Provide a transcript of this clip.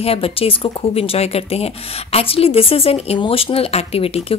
है, बच्चे इसको खूब इंजॉय करते हैं। Actually this is an emotional activity.